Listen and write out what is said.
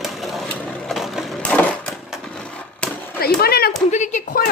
자, 이번에는 공격이 꽤 커요.